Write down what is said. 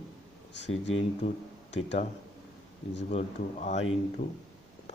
CG into theta is equal to I into.